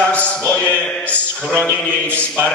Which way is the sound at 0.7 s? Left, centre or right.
Left.